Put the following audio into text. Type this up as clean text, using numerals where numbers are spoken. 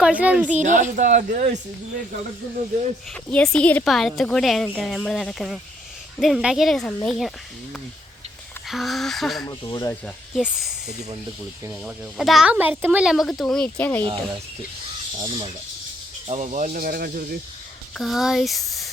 കുളത്തിലൊന്നും തീരെ. ഞാനിതാ ഗേൾസ്, ഇതിലേ കടക്കുന്നു ഗേൾസ്. യെസ്, ഈ ഒരു പാലത്തിൽ കൂടെയാണ് കേട്ടോ നമ്മൾ നടക്കുന്നത്. ഇത് ഉണ്ടാക്കിയാലൊക്കെ സമ്മതിക്കണം. നമ്മൾ തോടാഴ്ച. യെസ്. ചേച്ചി പണ്ട് കുളിക്കാൻ ഞങ്ങളൊക്കെ. അത് ആ മരത്തുമ്പോൾ നമുക്ക് തൂങ്ങിയിരിക്കാൻ കഴിയും. ബെസ്റ്റ്. അതൊന്നും വേണ്ട. ആ വവ്വാലിന്റെ മരം കാണിച്ചു കൊടുക്ക്. ഗായ്സ്.